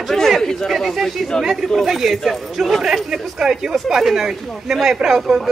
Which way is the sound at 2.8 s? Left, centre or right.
Centre.